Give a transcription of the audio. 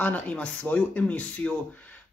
Ana ima svoju emisiju.